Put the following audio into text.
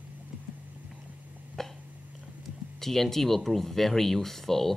TNT will prove very useful.